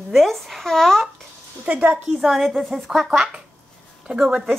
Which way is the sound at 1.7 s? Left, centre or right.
Centre.